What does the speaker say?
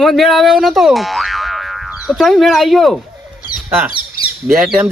મેળ આવે એવો નતો, તો ચોય મેળ આવી ગયો. હા, બે ટાઈમ.